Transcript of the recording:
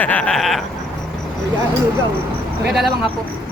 Kuya, dalawang hapo.